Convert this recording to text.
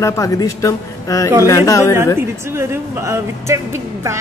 പകുതി ഇഷ്ടം ഇല്ലാണ്ടാവരുത്. തിരിച്ചു വരും. With a big.